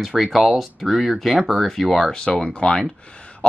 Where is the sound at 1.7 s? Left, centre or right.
Centre.